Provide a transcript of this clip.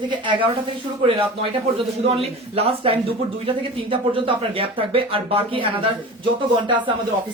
থেকে 11টা থেকে শুরু করে রাত 9টা পর্যন্ত, শুধু only last time দুপুর 2টা থেকে 3টা পর্যন্ত আপনার গ্যাপ থাকবে। আর বাকি অ্যানাদার যত ঘন্টা আছে আমাদের অফিস।